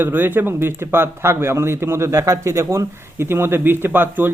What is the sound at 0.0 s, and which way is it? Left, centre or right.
Speech, right.